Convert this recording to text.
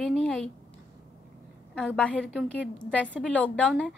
नहीं आई बाहर, क्योंकि वैसे भी लॉकडाउन है।